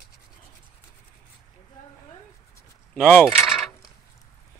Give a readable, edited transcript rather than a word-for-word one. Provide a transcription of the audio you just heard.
No.